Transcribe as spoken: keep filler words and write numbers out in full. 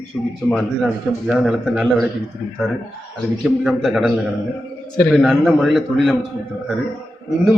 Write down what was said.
சுபிட்சமாக இருந்து நான் விற்க முடியாத நிலத்தை நல்ல விலைக்கு விற்று கொடுத்தாரு. அது விற்க முடியாமல் தான் கடனில் கிடந்தேன். சரி. இப்போ நல்ல முறையில் தொழில் அமைச்சு கொடுத்துருக்காரு. இன்னும்.